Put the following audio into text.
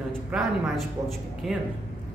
Para animais de porte pequeno,